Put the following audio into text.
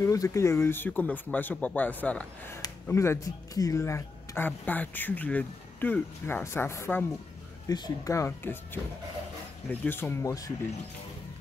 Selon ce que j'ai reçu comme information par rapport à ça, là, on nous a dit qu'il a abattu les deux, là, sa femme et ce gars en question. Les deux sont morts sur le lit.